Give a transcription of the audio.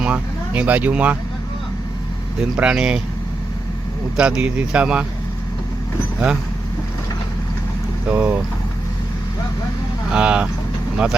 ની બાજુમાં, ભીમપરાની ઉત્તર દિશામાં. હા, તો આ માતા.